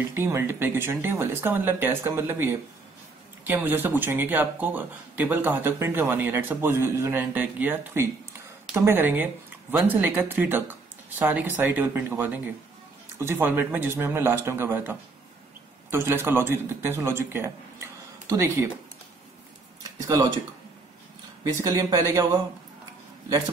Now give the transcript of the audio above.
Multiplication table. इसका मतलब क्या है? इसका मतलब ये कि हम यूजर से पूछेंगे कि आपको टेबल कहाँ तक प्रिंट करवानी है। Let suppose user ने एंटर किया 3, तो हम क्या करेंगे, 1 से लेकर 3 तक सारी की सारी टेबल प्रिंट करवा देंगे उसी फॉर्मेट में जिसमें हमने लास्ट टाइम करवाया था। तो चलिए इसका लॉजिक देखते हैं, इसमें लॉजिक क्या है। तो देखिए इसका लॉजिक बेसिकली हम पहले क्या होगा, लेट्स